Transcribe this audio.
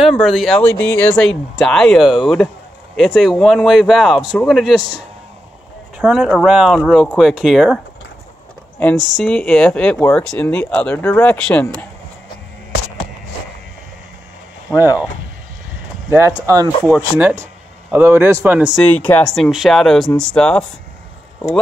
Remember, the LED is a diode. It's a one-way valve. So we're going to just turn it around real quick here and see if it works in the other direction. Well, that's unfortunate. Although it is fun to see casting shadows and stuff.